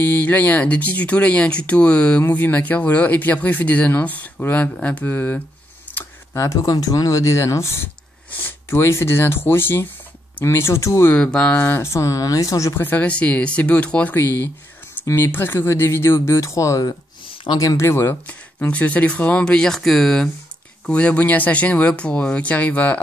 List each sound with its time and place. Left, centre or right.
0.0 s speech: centre
5.9 s computer keyboard: left
6.3 s speech: left
11.1 s speech: centre; by 12.7 s left
12.7 s speech: left
17.8 s speech: left
18.2 s speech: centre